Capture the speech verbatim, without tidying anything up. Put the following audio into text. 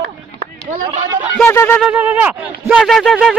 যা যা যা যা যা যা যা যা যা।